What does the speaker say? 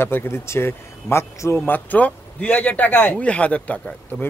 আপনাকে দিচ্ছে মাত্র মাত্র 2000 টাকায়। 2000 টাকায়। তবে।